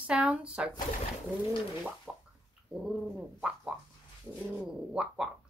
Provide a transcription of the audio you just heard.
Sound. So